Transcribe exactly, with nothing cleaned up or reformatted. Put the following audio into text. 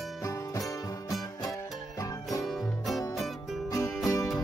(no speech)